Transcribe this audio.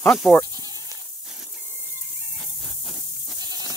Hunt for it.